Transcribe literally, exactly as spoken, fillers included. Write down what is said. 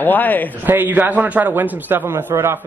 Why? Hey, you guys wanna try to win some stuff? I'm gonna throw it off.